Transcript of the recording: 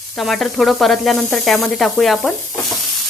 टमाटर थोडं परतल्यानंतर त्यामध्ये टाकूया आपण.